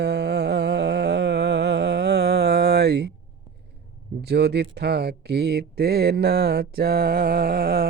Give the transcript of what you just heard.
যদি থাকিতে না চাই।